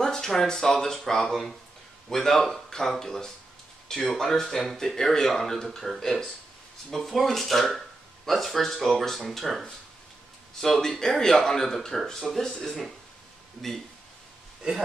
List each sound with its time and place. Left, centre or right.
0.0 s speech: centre